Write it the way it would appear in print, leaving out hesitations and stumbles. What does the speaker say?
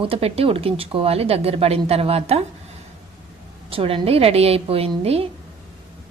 మూత పెట్టి ఉడికించుకోవాలి. దగ్గర పడిన తర్వాత చూడండి, రెడీ అయిపోయింది.